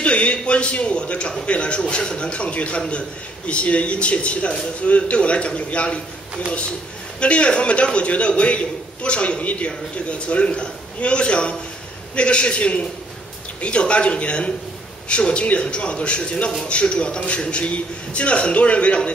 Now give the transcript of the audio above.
对于关心我的长辈来说，我是很难抗拒他们的一些殷切期待的，所以对我来讲有压力，不要信。那另外一方面，当然我觉得我也有多少有一点儿这个责任感，因为我想那个事情，1989年是我经历很重要的事情，那我是主要当事人之一。现在很多人围绕那。